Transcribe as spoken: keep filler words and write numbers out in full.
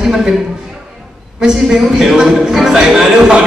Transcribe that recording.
ที่มันเป็น ไม่ใช่ belt ดิที่มันที่มัน ใส่มาหรือเปล่า